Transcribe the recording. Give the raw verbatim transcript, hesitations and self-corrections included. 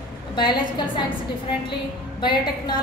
Biological science differently, biotechnology.